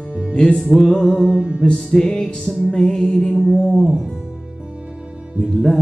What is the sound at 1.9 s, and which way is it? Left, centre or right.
Music, centre.